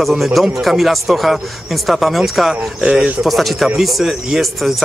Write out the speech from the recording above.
Posadzony dąb Kamila Stocha, więc ta pamiątka w postaci tablicy jest